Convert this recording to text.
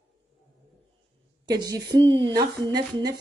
كتجي فنه فنه فنه.